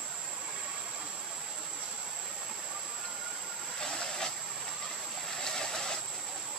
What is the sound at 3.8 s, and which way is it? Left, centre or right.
Vehicle, centre.